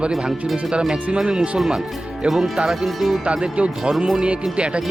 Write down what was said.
বাড়ি ভাঙচুর হয়েছে তারা ম্যাক্সিমামই মুসলমান এবং তারা কিন্তু তাদের কেউ ধর্ম নিয়ে কিন্তু অ্যাটাকই।